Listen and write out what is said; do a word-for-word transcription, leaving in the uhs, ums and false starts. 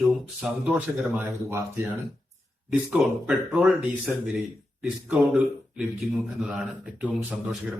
ഏറ്റവും സന്തോഷകരമായ ഒരു വാർത്തയാണ്. Discount, petrol diesel വിലയിൽ ഡിസ്കൗണ്ട് ലഭിക്കുന്നു എന്നതാണ് ഏറ്റവും സന്തോഷകരമായ.